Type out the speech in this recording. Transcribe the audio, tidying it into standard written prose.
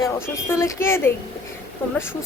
অসুস্থ হলে কে দেখবে? তোমরা সুস্থ।